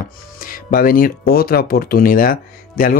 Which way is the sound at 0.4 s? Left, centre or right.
Left.